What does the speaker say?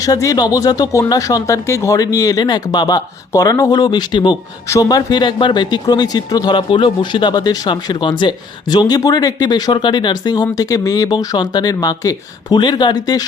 সাজিয়ে নবজাত কন্যা সন্তানকে ঘরে নিয়ে এলেন এক বাবা, করানো হলো মিষ্টি মুখ। সোমবার ফের একবার ব্যতিক্রমী চিত্র ধরা পড়ল মুর্শিদাবাদের শামশেরগঞ্জে। জঙ্গিপুরের একটি বেসরকারি নার্সিংহোম থেকে মেয়ে এবং সন্তানের মাকে ফুলের গাড়িতে।